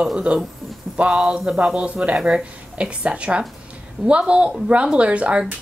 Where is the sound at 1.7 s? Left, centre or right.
Right.